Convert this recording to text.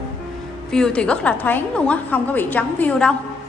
View thì rất là thoáng luôn á, không có bị trắng view đâu.